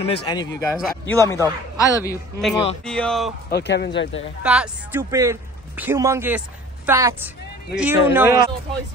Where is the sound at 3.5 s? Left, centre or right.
Left.